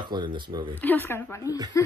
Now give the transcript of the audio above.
In this movie. It was kind of funny.